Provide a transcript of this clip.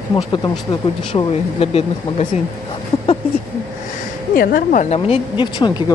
Может, потому что такой дешевый для бедных магазин. Не, нормально. Мне девчонки